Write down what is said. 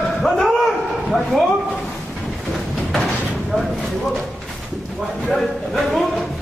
لا تهرب. لا تقوم.